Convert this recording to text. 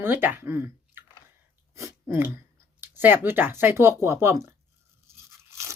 มือจ้ะ แซ่บอยู่จ้ะใส่ถั่วขั่วพร้อม